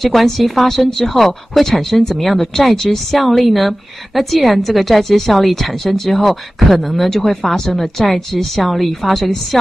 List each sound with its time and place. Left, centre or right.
0.0 s a woman's voice: centre
3.1 s a woman's voice: centre